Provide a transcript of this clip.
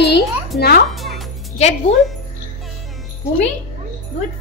Now get bull. Bhumi, do it.